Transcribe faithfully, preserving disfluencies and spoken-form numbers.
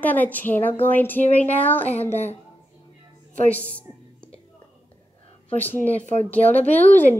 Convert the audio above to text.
Got a channel going to right now, and uh, for for for Gildaboos and.